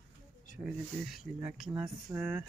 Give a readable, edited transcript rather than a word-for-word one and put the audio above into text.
Şöyle bir lilakinası.